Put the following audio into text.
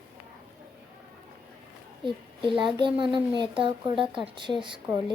ఇలాగే మనం మిగతా కూడా కట్ చేసుకోవాలి.